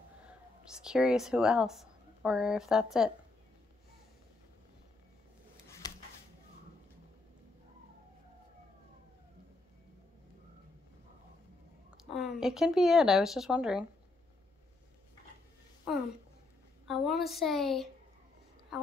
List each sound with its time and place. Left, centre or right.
0.3 s speech: centre
5.7 s a sound: centre
11.9 s speech: centre
16.8 s a woman's voice: centre